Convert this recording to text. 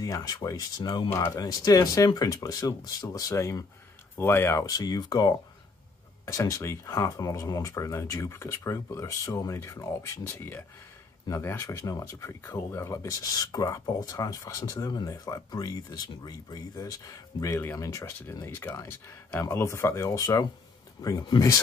The Ashwaste Nomad, and it's still the same principle, it's still the same layout. So you've got essentially half the models on one sprue and then a duplicate sprue, but there are so many different options here. Now the Ashwaste Nomads are pretty cool. They have like bits of scrap all times fastened to them, and they have like breathers and rebreathers. Really, I'm interested in these guys. I love the fact they also bring a missile.